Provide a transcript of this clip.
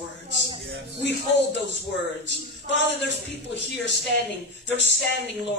Words. We hold those words. Father, there's people here standing. They're standing, Lord.